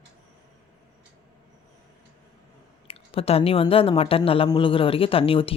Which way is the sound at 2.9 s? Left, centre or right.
Left.